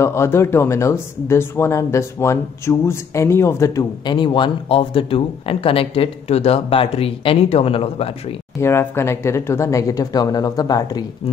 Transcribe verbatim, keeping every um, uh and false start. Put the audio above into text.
The other terminals, this one and this one, choose any of the two, any one of the two, and connect it to the battery, any terminal of the battery. Here I've connected it to the negative terminal of the battery.